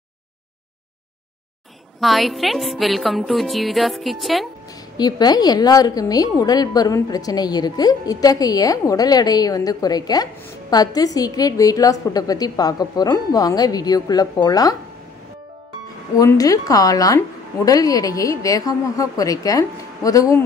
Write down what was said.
Hi friends, welcome to Jeevitha's kitchen. இப்போ எல்லாருக்குமே உடல் பருமன் பிரச்சனை இருக்குது. இத்தகைய உடல் எடையை குறைக்க 10 secret weight loss ஃபுட்டை பற்றி பார்க்க போகிறோம். வாங்க வீடியோக்குள்ளே போகலாம். 1. காளான். உடல் எடையை வேகமாக குறைக்க உதவும்.